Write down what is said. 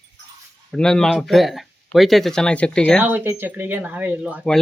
ಒಟ್ನಲ್ಲಿ ಹೋಯ್ತೈತೆ ಚೆನ್ನಾಗಿ ಚಕ್ಡಿಗೆ. ಚೆನ್ನಾಗ್ ಹೋಯ್ತೈತೆ ಚಕ್ಡಿಗೆ, ನಾವೇ ಎಲ್ಲೋ.